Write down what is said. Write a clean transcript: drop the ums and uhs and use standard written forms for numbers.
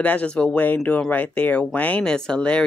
That's just what Wayne doing right there. Wayne is hilarious.